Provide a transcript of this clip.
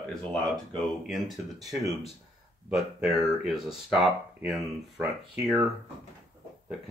Is allowed to go into the tubes, but there is a stop in front here that